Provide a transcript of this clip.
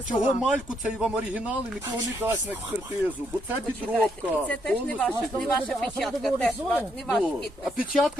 Чого Мальку цей вам оригінал і нікого не дасть на експертизу, бо це підробка. Це теж не ваша печатка, теж не ваш підпис. Ну, а печатка.